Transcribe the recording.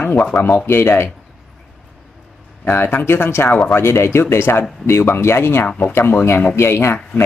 Hoặc là một dây đề, thắng trước thắng sau hoặc là dây đề trước đề sau đều bằng giá với nhau, 110.000 một dây ha.